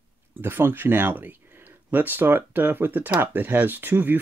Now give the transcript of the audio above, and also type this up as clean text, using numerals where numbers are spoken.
The functionality. Let's start with the top. It has two